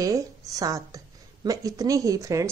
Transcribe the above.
6, 7। मैं इतनी ही फ्रेंड्स।